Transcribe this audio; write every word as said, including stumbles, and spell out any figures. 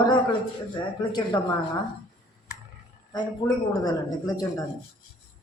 ഓരോ കിളി കിളിച്ചുണ്ടൻ മാങ്ങ, അതിന് പുളി കൂടുതലുണ്ട് കിളിച്ചുണ്ടന്.